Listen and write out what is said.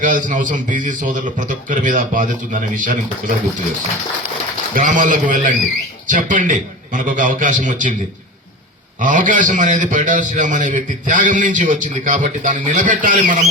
జరగాల్సిన అవసరం బీసీ సోదరులు ప్రతి ఒక్కరి మీద బాధ్యత ఉందనే విషయాన్ని ఇంకొకసారి గుర్తు చేస్తాను. గ్రామాల్లోకి వెళ్ళండి, చెప్పండి, మనకు ఒక అవకాశం వచ్చింది. ఆ అవకాశం అనేది పరిటాల శ్రీరామ్ అనే వ్యక్తి త్యాగం నుంచి వచ్చింది కాబట్టి దాన్ని నిలబెట్టాలి మనము.